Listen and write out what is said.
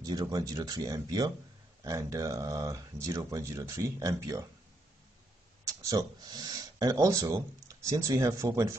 0.03 ampere and 0.03 ampere. So, and also since we have 4.5